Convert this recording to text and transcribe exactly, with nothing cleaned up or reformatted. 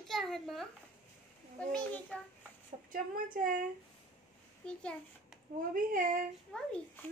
क्या है माँ? मम्मी ये क्या? सब चम्मच है। ये क्या? वो भी है। वो भी।